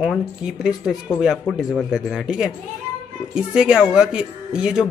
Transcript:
On की press, तो इसको भी आपको डिसेबल कर देना है, ठीक है। इससे क्या होगा कि ये जो